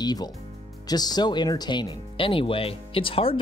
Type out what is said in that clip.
Evil. Just so entertaining. Anyway, it's hard to